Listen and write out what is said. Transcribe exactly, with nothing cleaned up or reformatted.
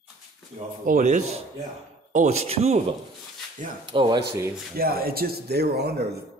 You know, off of Oh, it is? Yeah, Oh, it's two of them. yeah. Oh, I see. Yeah, it just, they were on there.